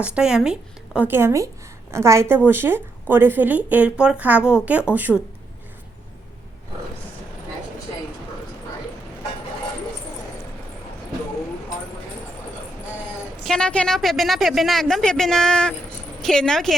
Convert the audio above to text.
কাজটাই আমি ওকে গাড়িতে বসে করে ফেলি। এরপর খাবো ওকে ওষুধ। খেয়ে নাও, খেয়ে নাও, ফেলবে না, ফেলবে না, একদম ফেলবে না, খেয়ে নাও, খেয়ে।